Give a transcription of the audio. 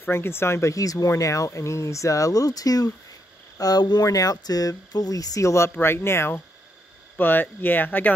Frankenstein, but he's worn out, and he's a little too worn out to fully seal up right now. But yeah, I got